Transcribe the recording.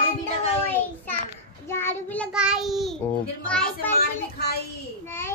झाड़ू भी लगाई। ओ। फिर माँ से मार भी खाई।